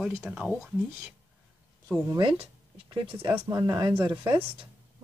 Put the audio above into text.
Wollte ich dann auch nicht. So, Moment. Ich klebe es jetzt erstmal an der einen Seite fest.